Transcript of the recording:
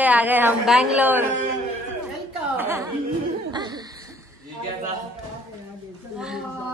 आ गए हम बैंगलोर।